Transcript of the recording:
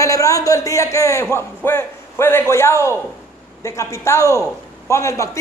Celebrando el día que fue degollado, decapitado Juan el Bautista.